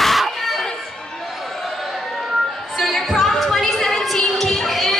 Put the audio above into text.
So your prom 2017 king